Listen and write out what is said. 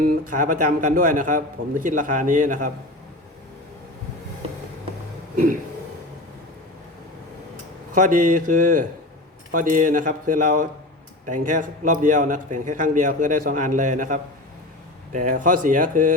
ขาประจำกันด้วยนะครับ ผมจะคิดราคานี้นะครับ ข้อดีนะครับ คือเราแต่งแค่รอบเดียวนะแต่งแค่ครั้งเดียวคือได้2อันเลยนะครับ แต่ข้อเสียคือ